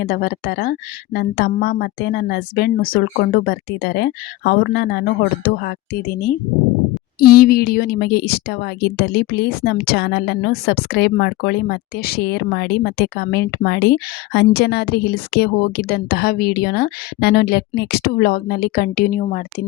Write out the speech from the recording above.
ದವರ ಥರ ನನ್ನ ತಮ್ಮ ಮತ್ತು ನನ್ನ ಹಸ್ಬೆಂಡ್ ನುಸುಳ್ಕೊಂಡು ಬರ್ತಿದ್ದಾರೆ. ಅವ್ರನ್ನ ನಾನು ಹೊಡೆದು ಹಾಕ್ತಿದ್ದೀನಿ. ಈ ವಿಡಿಯೋ ನಿಮಗೆ ಇಷ್ಟವಾಗಿದ್ದಲ್ಲಿ ಪ್ಲೀಸ್ ನಮ್ಮ ಚಾನಲನ್ನು ಸಬ್ಸ್ಕ್ರೈಬ್ ಮಾಡ್ಕೊಳ್ಳಿ ಮತ್ತು ಶೇರ್ ಮಾಡಿ ಮತ್ತು ಕಮೆಂಟ್ ಮಾಡಿ. ಅಂಜನಾದ್ರಿ ಹಿಲ್ಸ್ಗೆ ಹೋಗಿದ್ದಂತಹ ವಿಡಿಯೋನ ನಾನು ನೆಕ್ಸ್ಟ್ ವ್ಲಾಗ್ನಲ್ಲಿ ಕಂಟಿನ್ಯೂ ಮಾಡ್ತೀನಿ.